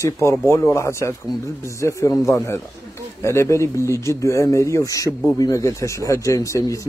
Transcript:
Support bol وراح تساعدكم بزاف في رمضان هذا. على بالي باللي جد عملية والشبوبي ما قالتهاش الحاجة مساميتني.